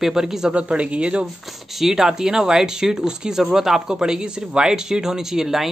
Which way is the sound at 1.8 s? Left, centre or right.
Centre.